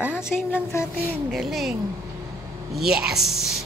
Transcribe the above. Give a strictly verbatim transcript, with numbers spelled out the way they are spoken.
Ah, same lang sa atin. Galing. Yes!